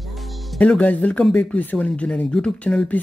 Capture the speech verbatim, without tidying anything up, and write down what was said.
Hello guys, welcome back to Seven Engineering YouTube channel. Please.